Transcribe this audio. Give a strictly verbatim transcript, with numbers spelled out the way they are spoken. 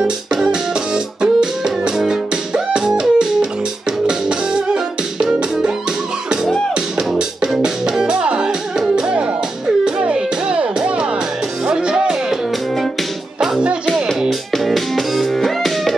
Five, four, three, two, one. 오케이. 박세진.